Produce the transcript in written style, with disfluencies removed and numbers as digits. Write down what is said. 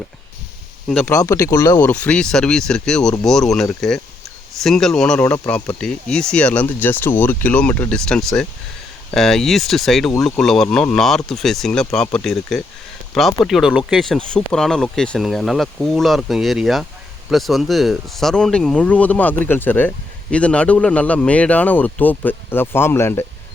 இந்த ப்ராப்பர்ட்டிக்குள்ளே ஒரு free service இருக்குது, ஒரு போர் ஒன்று இருக்குது. சிங்கிள் ஓனரோட property. ஈசிஆர்லேருந்து just 1 kilometre distance. East side உள்ளுக்குள்ளே வரணும். நார்த் ஃபேஸிங்கில் ப்ராப்பர்ட்டி இருக்குது. ப்ராப்பர்ட்டியோட லொக்கேஷன் சூப்பரான லொக்கேஷனுங்க. நல்லா கூலாக இருக்கும் ஏரியா. ப்ளஸ் வந்து சரௌண்டிங் முழுவதுமாக அக்ரிகல்ச்சரு. இது நடுவில் நல்லா மேடான ஒரு தோப்பு, அதாவது ஃபார்ம் லேண்டு.